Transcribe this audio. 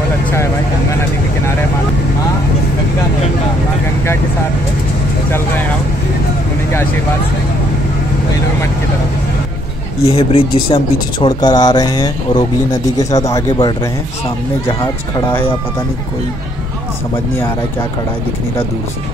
बहुत अच्छा है भाई, गंगा नदी के किनारे माँ गंगा के साथ चल रहे हैं हम, उन्हीं के आशीर्वाद से बेलूर मठ की तरफ। यह है ब्रिज जिसे हम पीछे छोड़कर आ रहे हैं और हुगली नदी के साथ आगे बढ़ रहे हैं। सामने जहाज खड़ा है या पता नहीं, कोई समझ नहीं आ रहा है क्या खड़ा है, दिख नहीं रहा दूर से।